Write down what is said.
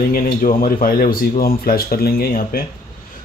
लेंगे नहीं, जो हमारी फाइल है उसी को हम फ्लैश कर लेंगे यहाँ पे।